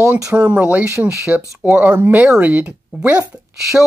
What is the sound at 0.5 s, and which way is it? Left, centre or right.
Speech, right.